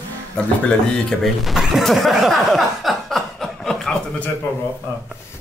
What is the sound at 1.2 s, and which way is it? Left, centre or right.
Speech, centre.